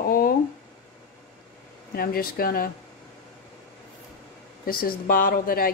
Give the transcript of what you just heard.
Oil, and I'm just gonna, this is the bottle that I